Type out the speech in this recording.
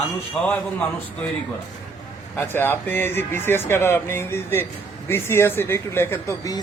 মানুষ হওয়া এবং মানুষ তৈরি করা। আচ্ছা, আপনি এই যে বিসিএস ক্যাডার, আপনি ইংরেজিতে বিসিএস এটা একটু লেখেন তো, বি।